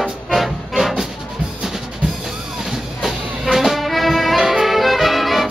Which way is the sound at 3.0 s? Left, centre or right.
Centre.